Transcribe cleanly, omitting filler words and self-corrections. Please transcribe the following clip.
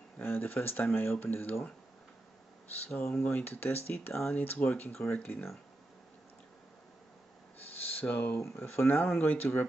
The first time I opened the door. So I'm going to test it and it's working correctly now. So for now I'm going to wrap